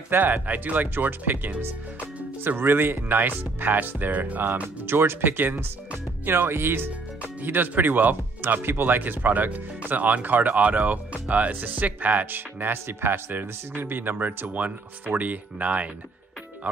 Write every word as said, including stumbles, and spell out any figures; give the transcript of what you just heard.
That. I do like George Pickens. It's a really nice patch there. Um, George Pickens, you know, he's he does pretty well. Uh, people like his product. It's an on-card auto. Uh, it's a sick patch, nasty patch there. This is gonna be numbered to one forty-nine.